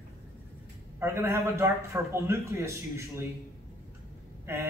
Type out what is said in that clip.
Are going to have a dark purple nucleus usually.